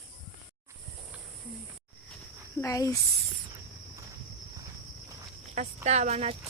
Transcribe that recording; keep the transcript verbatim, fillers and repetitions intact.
Guys, রাস্তা বানাচ্ছে।